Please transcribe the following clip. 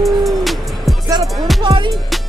Is that a porta potty?